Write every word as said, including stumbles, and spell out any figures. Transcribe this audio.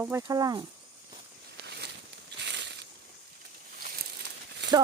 ลงไปข้างล่าง